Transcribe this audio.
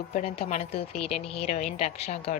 Guppedantha Manasu serial heroine Raksha Goud.